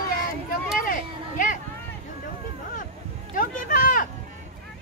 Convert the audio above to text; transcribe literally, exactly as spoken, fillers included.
Go get it. Yeah. No, don't give up. Don't give up.